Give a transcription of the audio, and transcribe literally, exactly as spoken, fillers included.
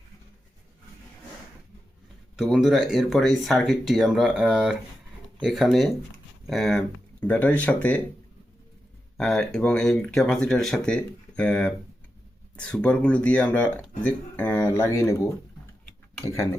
তো বন্ধুরা, এরপর এই সার্কিটটি আমরা এখানে ব্যাটারির সাথে এবং এই ক্যাপাসিটারের সাথে সুপারগুলো দিয়ে আমরা যে লাগিয়ে নেব এখানে।